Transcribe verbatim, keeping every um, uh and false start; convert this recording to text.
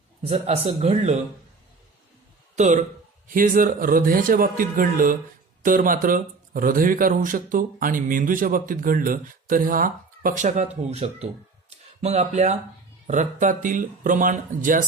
जर असं घडलं तर, हे जर हृदयाच्या बाबतीत घडलं तर मात्र हृदयविकार होऊ शकतो आणि मेंदूच्या बाबतीत घडलं तर हा पक्षाघात होऊ शकतो. मग आपल्या रक्तातील प्रमाण जास्त.